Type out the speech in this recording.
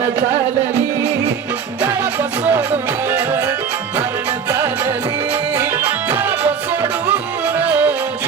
चालली गळा सोडून, हरण चालली गळा सोडून.